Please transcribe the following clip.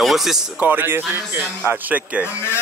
And what's this called again? Attiéké.